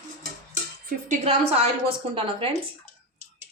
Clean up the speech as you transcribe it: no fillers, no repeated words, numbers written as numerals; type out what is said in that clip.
50 grams oil పోసుకుంటాను friends.